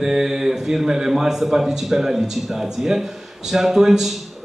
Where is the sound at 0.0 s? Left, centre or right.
Centre.